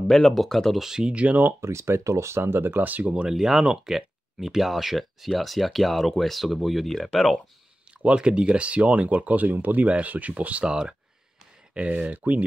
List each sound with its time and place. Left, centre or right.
0.1 s speech: centre
0.7 s speech: centre
1.1 s speech: right
1.6 s speech: right
2.4 s speech: right
3.1 s speech: right
3.3 s speech: centre
8.0 s speech: right
10.6 s speech: centre; by 12.4 s right